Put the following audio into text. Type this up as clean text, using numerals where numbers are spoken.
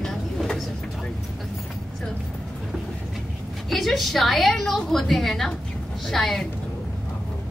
ये जो शायर लोग होते हैं ना, शायर।